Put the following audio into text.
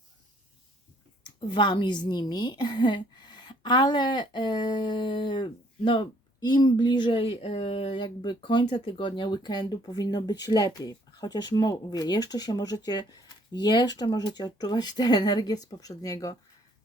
Wami z nimi, ale no, im bliżej jakby końca tygodnia, weekendu powinno być lepiej. Chociaż mówię, jeszcze możecie odczuwać tę energię z poprzedniego.